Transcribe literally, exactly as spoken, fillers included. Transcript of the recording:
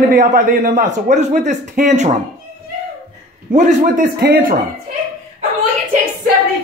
To be out by the end of the month. So what is with this tantrum? What is with this tantrum? I'm only gonna take seventy.